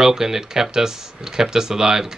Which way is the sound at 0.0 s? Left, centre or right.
Centre.